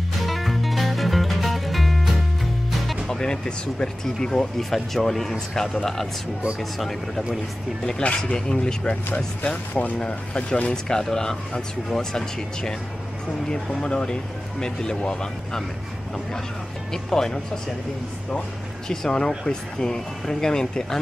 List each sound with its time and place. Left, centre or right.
0.2 s music: centre
3.1 s speech: centre
4.6 s speech: centre
6.8 s speech: centre
8.0 s speech: left
9.1 s speech: left
16.9 s speech: centre
18.9 s speech: centre